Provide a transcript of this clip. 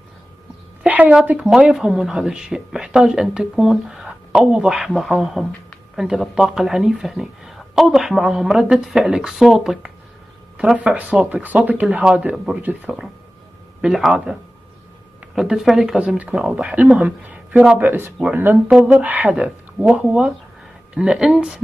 في حياتك ما يفهمون هذا الشيء، محتاج أن تكون أوضح معاهم. عندنا الطاقة العنيفة هني، أوضح معاهم، ردة فعلك، صوتك، ترفع صوتك، صوتك الهادئ برج الثور بالعادة، ردة فعلك لازم تكون أوضح. المهم في رابع أسبوع ننتظر حدث، وهو أن أنت.